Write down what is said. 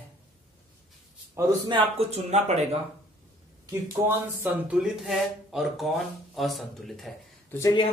और उसमें आपको चुनना पड़ेगा कि कौन संतुलित है और कौन असंतुलित है। तो चलिए हम।